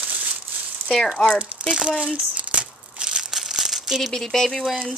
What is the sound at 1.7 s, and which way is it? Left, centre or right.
Crumpling, centre.